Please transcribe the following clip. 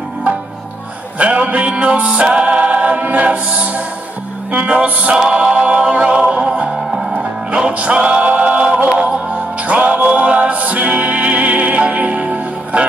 There'll be no sadness, no sorrow, no trouble, trouble I see.